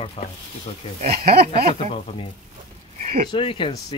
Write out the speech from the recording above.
It's okay. Acceptable for me. So you can see.